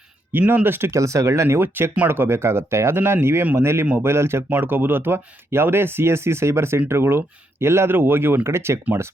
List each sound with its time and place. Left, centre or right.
0.3 s speech: right
0.9 s speech: right